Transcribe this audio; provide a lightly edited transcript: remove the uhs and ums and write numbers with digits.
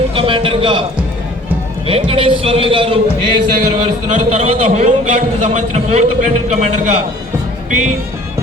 Commander గా వెంకటేశ్వర్లు గారు ASI గారు వివరిస్తున్నారు. తర్వాత హోమ్ గార్డ్ కు సంబంధించిన fourth platoon commander గా పి.